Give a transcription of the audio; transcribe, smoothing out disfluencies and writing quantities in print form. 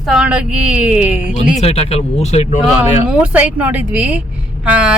ತಗೊಂಡೋಗಿ. ಒಂದ್ ಸೈಟ್ ಹಾಕಲ್ಲ, ಮೂರ್ ಸೈಟ್ ನೋಡುವ. ಮೂರ್ ಸೈಟ್ ನೋಡಿದ್ವಿ.